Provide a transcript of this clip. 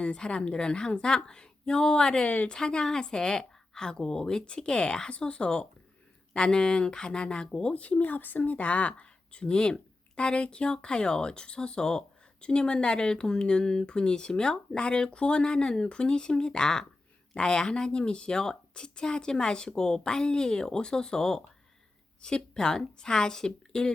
사람들은 항상 여호와를 찬양하세 하고 외치게 하소서. 나는 가난하고 힘이 없습니다. 주님, 나를 기억하여 주소서. 주님은 나를 돕는 분이시며 나를 구원하는 분이십니다. 나의 하나님이시여, 지체하지 마시고 빨리 오소서. 시편 41.